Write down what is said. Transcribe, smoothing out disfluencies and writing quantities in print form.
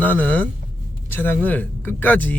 원하는 차량을 끝까지.